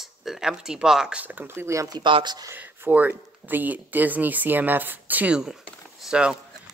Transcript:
An empty box, a completely empty box for the Disney CMF 2. So,